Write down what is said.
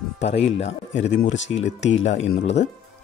പറയില്ല രതിമൂർച്ചയിൽ എത്തിയില്ല എന്നുള്ളത്.